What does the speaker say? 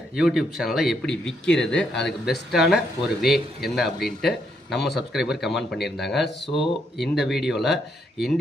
YouTube சேனலை எப்படி விற்கிறது, அதுக்கு பெஸ்ட்டான ஒரு வே என்ன அப்படின்ட்டு நம்ம சப்ஸ்கிரைபர் கமெண்ட் பண்ணியிருந்தாங்க. ஸோ இந்த வீடியோவில்.